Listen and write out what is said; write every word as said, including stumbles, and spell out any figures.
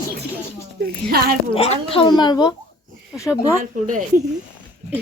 খাবার মারবো অসভ্য।